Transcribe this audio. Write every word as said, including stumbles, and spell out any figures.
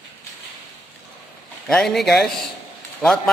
Ya ini guys, laut.